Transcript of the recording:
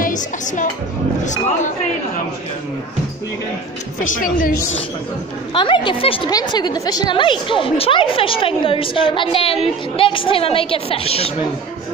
Guys, I smell fish fingers. I might get fish, depends how good the fish is. I might try fish fingers and then next time I might get fish.